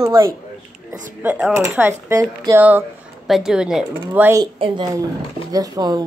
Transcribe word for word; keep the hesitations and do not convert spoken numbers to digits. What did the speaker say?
Like, sp- um, try to spin still by doing it right, and then this one.